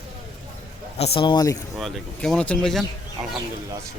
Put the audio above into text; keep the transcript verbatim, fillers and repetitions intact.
আসসালামু আলাইকুম। ওয়ালাইকুম। কেমন আছেন ভাইজান? আলহামদুলিল্লাহ আছি।